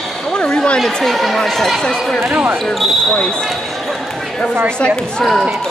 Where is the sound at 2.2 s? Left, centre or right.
Right.